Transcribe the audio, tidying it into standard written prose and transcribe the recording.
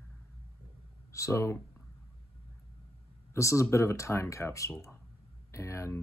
So this is a bit of a time capsule, and